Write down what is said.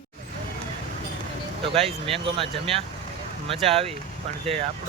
તો ગાઈઝ, મેંગોમાં જમ્યા, મજા આવી, પણ જે આપણો